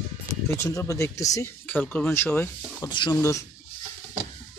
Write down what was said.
পেছনটা আমরা দেখতেছি, খেয়াল করবেন সবাই কত সুন্দর।